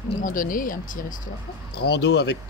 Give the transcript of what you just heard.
Une randonnée et un petit resto après. Rando avec